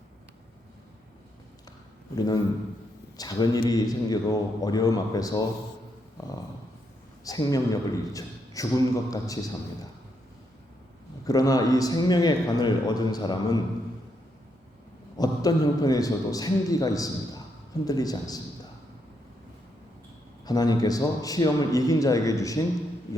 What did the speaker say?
우리는 작은 일이 생겨도 어려움 앞에서 생명력을 잃죠. 죽은 것 같이 삽니다. 그러나 이 생명의 관을 얻은 사람은 어떤 형편에서도 생기가 있습니다. 흔들리지 않습니다. 하나님께서 시험을 이긴 자에게 주신